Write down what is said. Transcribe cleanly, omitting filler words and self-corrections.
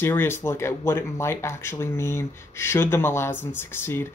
Serious look at what it might actually mean should the Malazans succeed.